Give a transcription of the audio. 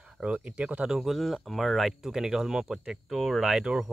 আৰু এতিয়া কথাটো হ'ল, আমাৰ ৰাইডটো কেনেকৈ হ'ল, মই প্ৰত্যেকটো ৰাইডৰ।